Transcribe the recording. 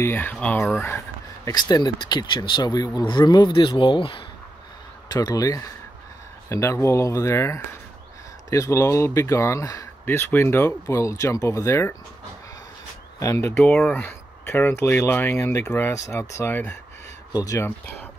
Our extended kitchen. So we will remove this wall totally, and that wall over there. This will all be gone. This window will jump over there, and the door currently lying in the grass outside will jump.